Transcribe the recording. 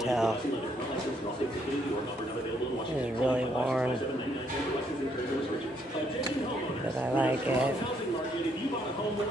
Tell. It is really worn, but I like it.